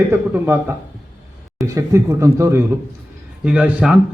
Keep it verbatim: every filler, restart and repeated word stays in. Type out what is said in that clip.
ರೈತ ಕುಟುಂಬ ಅಂತ. ಶಕ್ತಿ ಕೊಟ್ಟಂಥವ್ರು ಇವರು. ಈಗ ಶಾಂತ.